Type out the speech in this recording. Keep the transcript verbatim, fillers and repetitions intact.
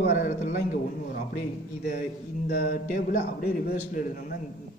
வர இடத்துலலாம் இங்கே ஒன்று வரும். அப்படியே இதை இந்த டேபிளை அப்படியே ரிவர்ஸில் எழுதுனோம்னா.